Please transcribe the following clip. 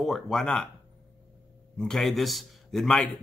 Why not? Okay, it might